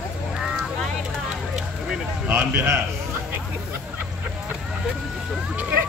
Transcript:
On behalf.